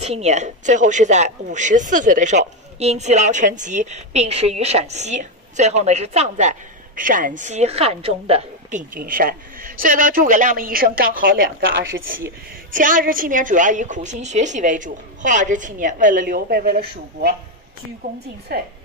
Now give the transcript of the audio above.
年，最后是在54岁的时候，因积劳成疾病逝于陕西，最后呢是葬在陕西汉中的定军山。所以说，诸葛亮的一生刚好两个27，前27年主要以苦心学习为主，后27年为了刘备，为了蜀国，鞠躬尽瘁。